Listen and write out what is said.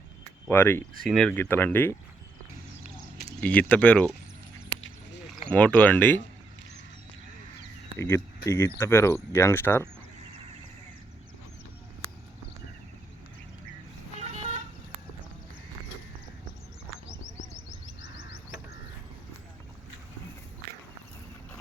వారి సీనియర్ గిత్తలండి. ఈ గిత్త పేరు మోటు అండి. ఈ గిత్త పేరు గ్యాంగ్ స్టార్.